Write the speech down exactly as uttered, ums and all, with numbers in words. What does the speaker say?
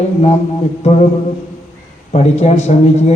നാം എപ്പോഴും പഠിക്കാൻ ശ്രമിക്കുക.